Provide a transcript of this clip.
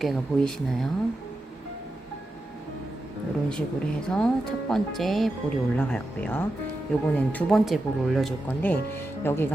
개가 보이시나요? 이런 식으로 해서 첫 번째 볼이 올라갔고요. 요번엔 두 번째 볼을 올려줄 건데 여기가